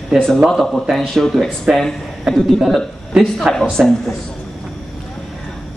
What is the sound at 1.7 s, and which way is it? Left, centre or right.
Speech, centre.